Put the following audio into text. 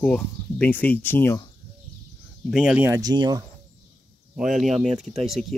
Ficou bem feitinho, ó. Bem alinhadinho, ó. Olha o alinhamento que tá isso aqui,